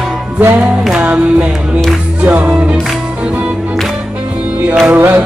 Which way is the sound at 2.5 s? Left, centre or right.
Right.